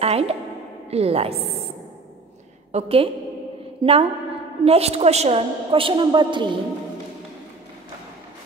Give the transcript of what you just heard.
And lice. Okay. Now next question, question number 3.